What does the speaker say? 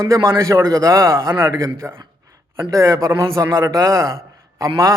ముందే మానేసేవాడు కదా అని అడిగిందట. అంటే పరమహంస అన్నారట, అమ్మా.